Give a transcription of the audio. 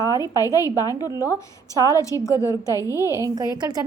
పైగా ఈ బెంగళూరులో చాలా చీప్గా దొరుకుతాయి. ఇంకా ఎక్కడికైనా.